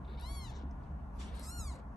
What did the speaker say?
(no speech)